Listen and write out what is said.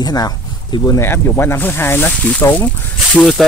Thế nào? Thì vườn này áp dụng qua năm thứ hai nó chỉ tốn chưa tới.